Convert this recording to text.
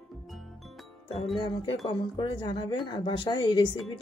তাহলে আমাকে কমেন্ট করে জানাবেন। আর বাসায় এই রেসিপিটা।